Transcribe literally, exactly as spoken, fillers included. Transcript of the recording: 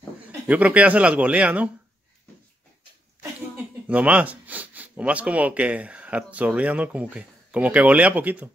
Yo creo que ya se las golea, ¿no? No más. Nomás como que absorbía, ¿no? Como que, como que golea poquito.